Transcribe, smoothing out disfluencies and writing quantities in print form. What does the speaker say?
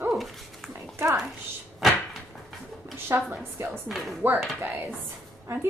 Oh my gosh. My shuffling skills need work, guys. Aren't